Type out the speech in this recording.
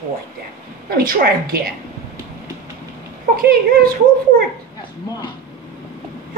Like that. Let me try again. Okay, let's go for it. That's mine.